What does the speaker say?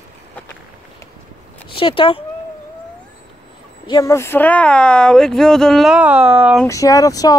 Zitten. Ja, mevrouw, ik wilde langs. Ja, dat zal.